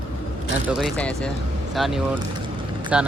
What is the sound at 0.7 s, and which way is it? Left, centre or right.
Speech, centre.